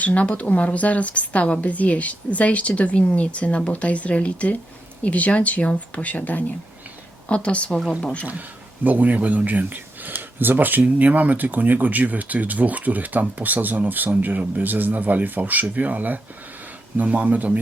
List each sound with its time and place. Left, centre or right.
0.0 s speech: left
8.3 s speech: right